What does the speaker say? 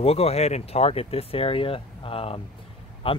We'll go ahead and target this area. I'm